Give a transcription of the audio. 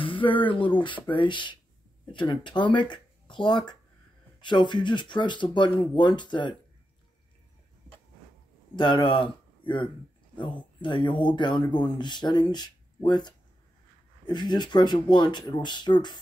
Very little space. It's an atomic clock. So if you just press the button once that you hold down to go into settings with, if you just press it once, it'll search.